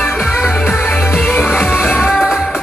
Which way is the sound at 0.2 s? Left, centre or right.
Centre.